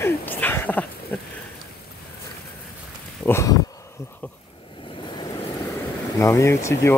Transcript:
来た。お、波打ち際。